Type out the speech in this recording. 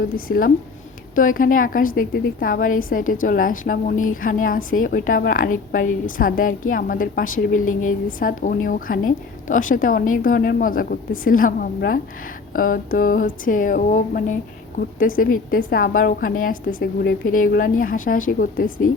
দিছিলাম। তো এখানে আকাশ দেখতে দেখতে আবার এই সাইডে চলে আসলাম। উনি এখানে আছে, ওইটা আবার আরেক বাড়ির ছাদে আর কি, আমাদের পাশের বিল্ডিংয়ে যে ছাদ, উনি ওখানে। তো ওর সাথে অনেক ধরনের মজা করতেছিলাম আমরা। তো হচ্ছে ও মানে ঘুরতেছে ফিরতেছে, আবার ওখানে আসতেছে ঘুরে ফিরে, এগুলা নিয়ে হাসাহাসি করতেছি।